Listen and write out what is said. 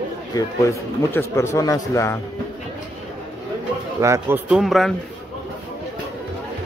Que pues muchas personas la acostumbran.